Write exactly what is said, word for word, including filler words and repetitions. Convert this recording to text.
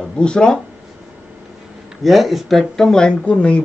दूसरा, यह spectrum line को नहीं।